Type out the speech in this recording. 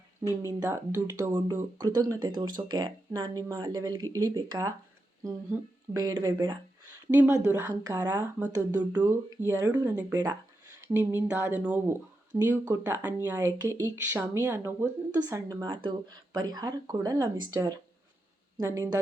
ನಿಮ್ಮಿಂದ ದುಡ್ಡು ತೊಗೊಂಡು ಕೃತಜ್ಞತೆ ತೋರಿಸೋಕೆ ನಾನು ನಿಮ್ಮ ಲೆವೆಲ್ಗೆ ಇಳಿಬೇಕಾ? ಹ್ಞೂ, ಬೇಡವೇ ಬೇಡ. ನಿಮ್ಮ ದುರಹಂಕಾರ ಮತ್ತು ದುಡ್ಡು ಎರಡೂ ನನಗೆ ಬೇಡ. ನಿಮ್ಮಿಂದ ಆದ ನೋವು, ನೀವು ಕೊಟ್ಟ ಅನ್ಯಾಯಕ್ಕೆ ಈ ಕ್ಷಮೆ ಅನ್ನೋ ಒಂದು ಸಣ್ಣ ಮಾತು ಪರಿಹಾರ ಕೊಡಲ್ಲ ಮಿಸ್ಟರ್. ನನ್ನಿಂದ.